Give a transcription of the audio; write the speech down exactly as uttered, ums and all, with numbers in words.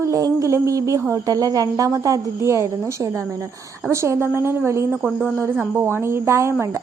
എങ്കിലും B B ഹോട്ടലിലെ രണ്ടാമത്തെ അതിഥിയായിരുന്നു ശ്വേതാ മേനോൻ. അപ്പോൾ ശ്വേതാ മേനോൻ വെളിയിൽ നിന്ന് കൊണ്ടുവന്ന ഒരു സംഭവമാണ് ഈ ഡയമണ്ട്.